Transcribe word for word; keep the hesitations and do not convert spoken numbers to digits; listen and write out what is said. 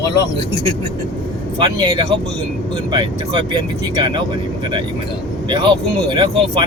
ร่อง ฝันใหญ่แล้วเฮาบืนบืนไปจะค่อยเปลี่ยนวิธีการเอาบัดนี้มันก็ได้อีกมันเดี๋ยวเฮาคู่มือนะความฝัน